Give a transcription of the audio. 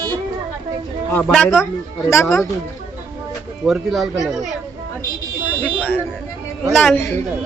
हा, बाहेर दाखव, दाखव. अरे, लालच वरती लाल कलर आहे. लाल.